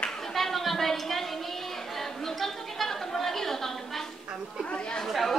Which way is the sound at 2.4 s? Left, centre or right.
Centre.